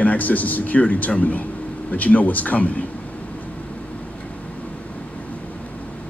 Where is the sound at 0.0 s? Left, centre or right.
Left.